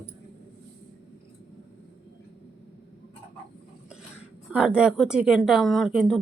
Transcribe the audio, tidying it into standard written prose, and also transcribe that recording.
আর দেখো চিকেনটা আমার কিন্তু।